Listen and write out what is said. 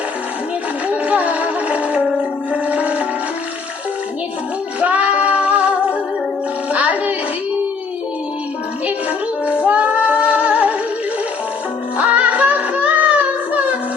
Niedługa, niedługa, ale i nie krótka.